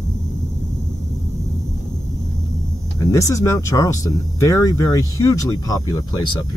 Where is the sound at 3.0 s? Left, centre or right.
Centre.